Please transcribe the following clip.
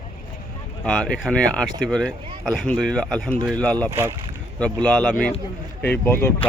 আর এখানে আসতে পারে আলহামদুলিল্লাহ, আলহামদুলিল্লাহ, আল্লাহ পাক রব্বুল আলামিন এই বদর।